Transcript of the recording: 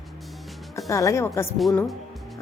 అలాగే ఒక స్పూను.